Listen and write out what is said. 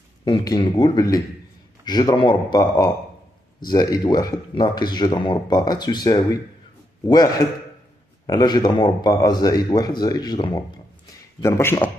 ممكن نقول باللي جذر مربع A زائد واحد ناقص جذر مربع A تساوي واحد على جذر مربع A زائد واحد زائد جذر مربع. إذا باش.